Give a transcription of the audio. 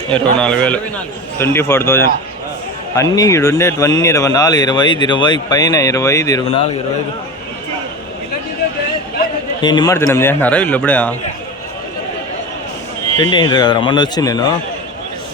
24,000, 24,000. అన్నీ ఈడు ఉండేటివన్నీ 24, 25, 20 పైన, 25, 24, 25. నేను నిమజ్జనం చేసినారా వీళ్ళు? ఇప్పుడే టెంట్ వేసింటారు కదరా, మొన్న వచ్చి నేను.